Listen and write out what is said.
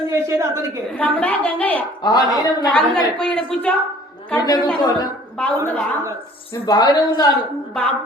చేసేది అతనికి. తమ్ముడా గంగయ్య, నేనే ఉన్నాను. కాళ్ళు కడుక్కోయి ఈడ కూర్చో. ఈడనే కూర్చోవాలా? బాగున్నదా? నేను బాగానే ఉన్నాను. బాబు.